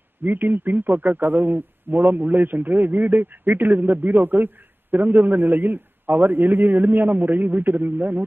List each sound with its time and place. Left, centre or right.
0.2 s a man's voice: right